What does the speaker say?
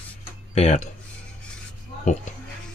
8 6